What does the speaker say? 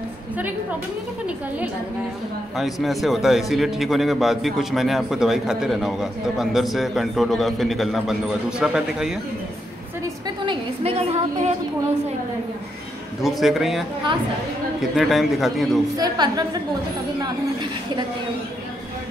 Sir लेकिन problem ये है कि फिर निकलने लग रहा है। हाँ, इसमें ऐसे होता है, इसीलिए ठीक होने के बाद भी कुछ महीने आपको दवाई खाते रहना होगा, तब अंदर से कंट्रोल होगा, फिर निकलना बंद होगा। दूसरा पैर दिखाइए। सर इस पे तो नहीं है, इसमें का यहाँ पे है तो थोड़ा सा एक। धूप सेक रही हैं? हाँ सर। कितने टाइम दिखाती हैं धूप? सर 15 मिनट बोलते तभी मैं आधा घंटा बैठी रहती हूँ।